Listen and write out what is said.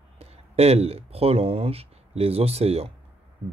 Elle prolonge les océans.